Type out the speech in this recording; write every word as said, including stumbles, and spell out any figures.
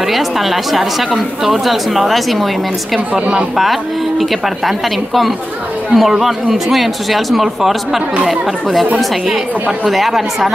Tant la xarxa com tots els nodes i moviments que en formen part i que per tant tenim com molt bon, uns moviments socials molt forts per poder, per poder aconseguir o per poder avançar.